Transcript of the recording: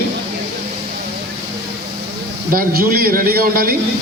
Doctor Julie రెడీగా ఉండాలి.